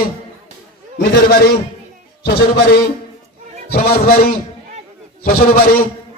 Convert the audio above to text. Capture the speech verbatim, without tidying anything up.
নিজের বাড়ি, শ্বশুর বাড়ি, সমাজ বাড়ি, শ্বশুর বাড়ি।